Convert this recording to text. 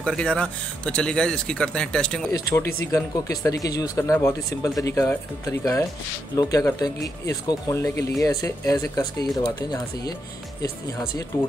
करके जाना। तो चलिए गाइस इसकी करते हैं टेस्टिंग। इस छोटी सी गन को किस तरीके से यूज़ करना है, बहुत ही सिंपल तरीका है। लोग क्या करते हैं कि इसको खोलने के लिए ऐसे ऐसे कस के ये दबाते हैं, यहाँ से ये टूट।